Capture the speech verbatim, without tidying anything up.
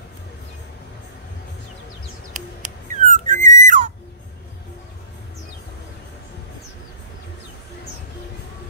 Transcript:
(no speech)